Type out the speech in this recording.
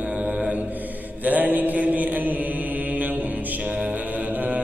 ذلك بأنهم شاقوا.